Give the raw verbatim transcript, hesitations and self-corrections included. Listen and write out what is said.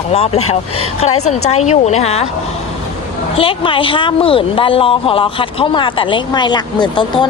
รอบแล้ว ใครสนใจอยู่นะคะ เลขไมล์ห้าหมื่นแบรนด์รองของเราคัดเข้ามาแต่เลขไมล์หลักหมื่นต้นๆ